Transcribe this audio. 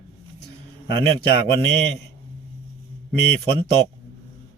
เนื่องจากวันนี้ มีฝนตก